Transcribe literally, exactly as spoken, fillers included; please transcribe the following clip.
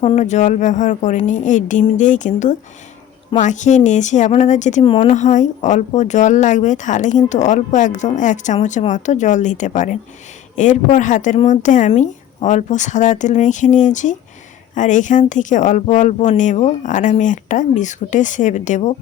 কোনো জল ব্যবহার করিনি, এই ডিম দিয়েই কিন্তু মাখিয়ে নিয়েছি। আপনাদের যদি মনে হয় অল্প জল লাগবে, তাহলে কিন্তু অল্প একদম এক চামচের মতো জল দিতে পারেন। এরপর হাতের মধ্যে আমি অল্প সাদা তেল মেখে নিয়েছি, আর এখান থেকে অল্প অল্প নেব আর আমি একটা বিস্কুটের শেপ দেব।